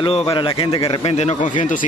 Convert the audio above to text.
Saludo para la gente que de repente no confió en tus